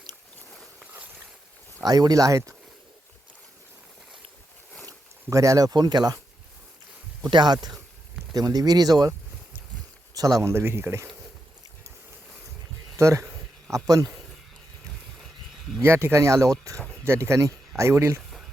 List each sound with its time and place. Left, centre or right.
0.8 s boat: right
1.8 s speech: right
5.3 s speech: right
7.2 s speech: right
8.4 s speech: right
10.2 s speech: right
10.5 s speech: right
13.0 s speech: right
15.8 s speech: right
17.0 s speech: right
18.2 s a sound: centre